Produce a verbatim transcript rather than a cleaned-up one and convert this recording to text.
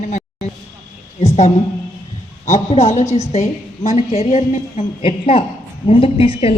మనం చేస్తాము. అప్పుడు ఆలోచిస్తే మన కెరియర్ని మనం ఎట్లా ముందుకు తీసుకెళ్ళాలి.